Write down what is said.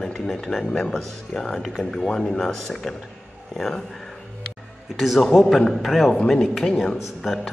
1999 members, yeah, and you can be one in a second, yeah. It is a hope and prayer of many Kenyans that